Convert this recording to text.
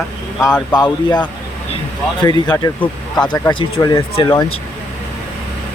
আর বাউরিয়া ফেরিঘাটের খুব কাছাকাছি চলে এসছে লঞ্চ।